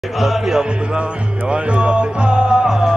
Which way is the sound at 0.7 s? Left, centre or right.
Right.